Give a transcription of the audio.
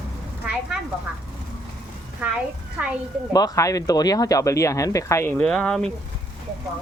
ขายพันธุ์บ่ค่ะ ขายไข่จังได บ่ขายเป็นตัวที่เขาจะเอาไปเลี้ยงให้มันไปไข่เองหรือเขามี เจ้าของ